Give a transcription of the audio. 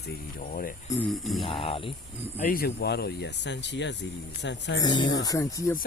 စေတီတော်တဲ့ဒီဟာကလေအဲ့ဒီရုပ်ပွားတော်ကြီးကစံချီရစေတီစံချီ စံချီ။